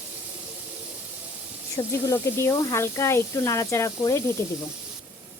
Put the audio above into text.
সবজিগুলোকে দিয়েও হালকা একটু নাড়াচাড়া করে ঢেকে দিব।